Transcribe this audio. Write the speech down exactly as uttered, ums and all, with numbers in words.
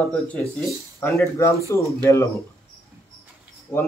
వచ్చేసి hundred grams బెల్లము.